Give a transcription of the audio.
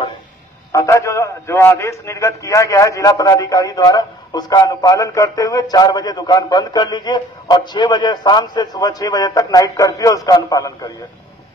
अतः जो आदेश निर्गत किया गया है जिला पदाधिकारी द्वारा, उसका अनुपालन करते हुए 4 बजे दुकान बंद कर लीजिए और 6 बजे शाम से सुबह 6 बजे तक नाइट कर्फ्यू, उसका अनुपालन करिए।